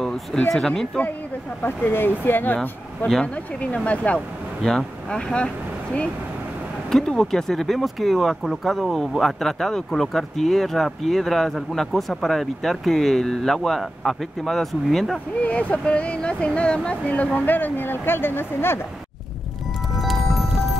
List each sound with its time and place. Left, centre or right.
0.5 s speech: centre
1.6 s speech: left
4.6 s speech: centre
6.9 s speech: centre
15.4 s speech: centre
20.0 s music: centre